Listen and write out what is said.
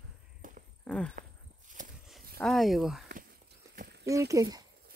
아이고, 이렇게.